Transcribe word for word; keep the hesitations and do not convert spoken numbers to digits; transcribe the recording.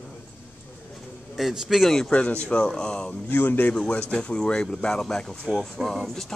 And speaking of your presence felt, um, you and David West definitely were able to battle back and forth. Um, just talk.